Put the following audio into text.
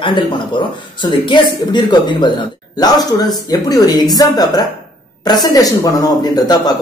Handle பண்ண போறோம். So இந்த கேஸ் எப்படி இருக்கும் அப்படின்னு பாத்தீங்கன்னா, லா ஸ்டூடெண்ட்ஸ் எப்படி ஒரு எக்ஸாம் பேப்பரை பிரசன்டேஷன் பண்ணணும் அப்படின்றத பார்க்க.